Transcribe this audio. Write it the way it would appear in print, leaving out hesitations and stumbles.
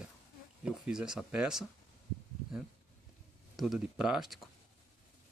Eu fiz essa peça, né, toda de plástico.